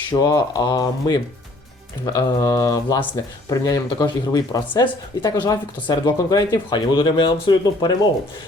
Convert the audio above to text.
Що ми власне порівняємо також ігровий процес і також графік, то серед двох конкурентів Hollywood отримує абсолютну перемогу.